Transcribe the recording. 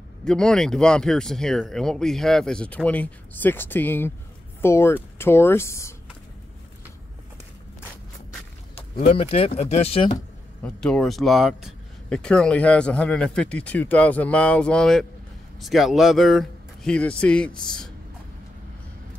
Good morning, Devon Pearson here, and what we have is a 2016 Ford Taurus limited edition. The door is locked. It currently has 152,000 miles on it. It's got leather, heated seats.